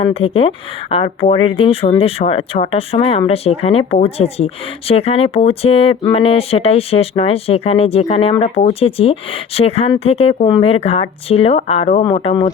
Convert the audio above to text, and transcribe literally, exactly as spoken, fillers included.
থেকে আর পরের দিন সন্ধে ছটার সময় আমরা সেখানে পৌঁছেছি। সেখানে পৌঁছে মানে সেটাই শেষ নয়, সেখানে যেখানে আমরা পৌঁছেছি সেখান থেকে কুম্ভের ঘাট ছিল আরও মোটামুটি।